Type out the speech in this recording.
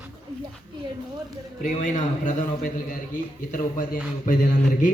ప్రియమైన ప్రధాన ఉపాధ్యాయులు గారికి, ఇతర ఉపాధ్యాయులందరికీ.